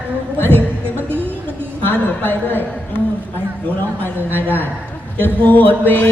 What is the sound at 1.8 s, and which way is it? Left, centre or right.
Speech, left.